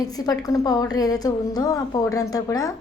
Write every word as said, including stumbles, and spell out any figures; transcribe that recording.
Mixie పట్టుకున్న powder ఏదైతే ఉందో ఆ పౌడర్ అంతా కూడా.